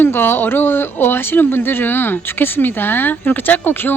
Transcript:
거 어려워 하시는 분들은 좋겠습니다. 이렇게 작고 귀여운.